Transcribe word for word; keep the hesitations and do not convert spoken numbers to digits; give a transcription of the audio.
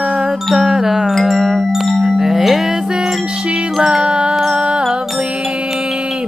Da, da. Isn't she lovely?